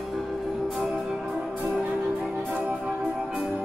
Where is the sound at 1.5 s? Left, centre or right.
Right.